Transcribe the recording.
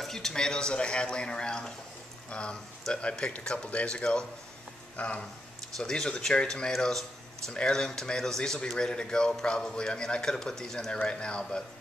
A few tomatoes that I had laying around that I picked a couple days ago. So these are the cherry tomatoes, some heirloom tomatoes. These will be ready to go probably. I mean, I could have put these in there right now, but